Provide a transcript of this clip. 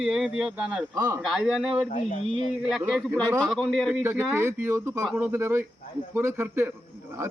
ఏమి తీయొద్దు అన్నాడు. ఇంకా అది అనేవాడికి ఈ లెక్క వేసి ఇప్పుడు 1120 ఇచ్చినా ఏం తీయవద్దు, 1120 ఒప్పుకునే కరెక్టే.